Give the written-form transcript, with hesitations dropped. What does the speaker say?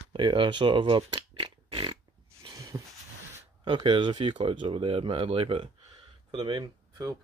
Like a sort of a... Okay, there's a few clouds over there, admittedly, but for the main full